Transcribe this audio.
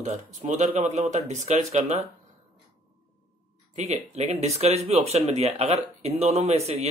Smoother का मतलब होता है डिस्करेज करना, ठीक है, लेकिन डिस्करेज भी ऑप्शन में दिया है। अगर इन दोनों में से ये